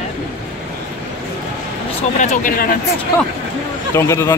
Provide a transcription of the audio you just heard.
I'm just hoping I don't get it on Instagram. Don't get it on.